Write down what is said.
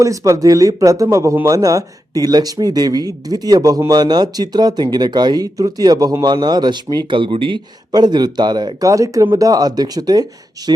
ಸ್ಪರ್ಧೆಯಲ್ಲಿ ಪ್ರಥಮ ಬಹುಮಾನ ಟಿ ಲಕ್ಷ್ಮೀದೇವಿ, ದ್ವಿತೀಯ ಬಹುಮಾನ ಚಿತ್ರಾ ತೆಂಗಿನಕಾಯಿ, ತೃತೀಯ ಬಹುಮಾನ ರಶ್ಮಿ ಕಲ್ಗುಡಿ ಪಡೆದಿರುತ್ತಾರೆ. ಕಾರ್ಯಕ್ರಮದ ಅಧ್ಯಕ್ಷತೆ ಶ್ರೀ.